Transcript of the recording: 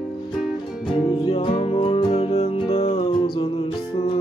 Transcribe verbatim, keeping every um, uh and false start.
Güz yağmurlarında uzanırsın.